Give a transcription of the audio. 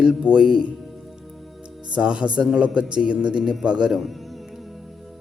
പോയി സാഹസങ്ങളൊക്കെ ചെയ്യുന്നതിന് പകരം.